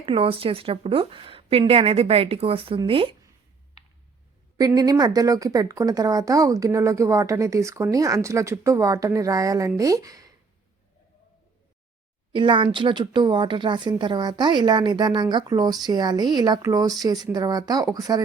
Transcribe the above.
Close చేసేటప్పుడు పిండి అనేది బయటికి వస్తుంది. పిండిని మధ్యలోకి పెట్టుకున్న తర్వాత ఒక గిన్నెలోకి వాటర్ని తీసుకొని అంచుల చుట్టూ వాటర్ని రాయాలండి. ఇలా అంచుల చుట్టూ వాటర్ రాసిన తర్వాత ఇలా నిదానంగా క్లోజ్ చేయాలి. ఇలా క్లోజ్ చేసిన తర్వాత ఒకసారి